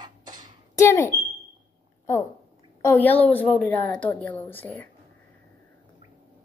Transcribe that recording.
Damn it! Oh, yellow was voted out. I thought yellow was there.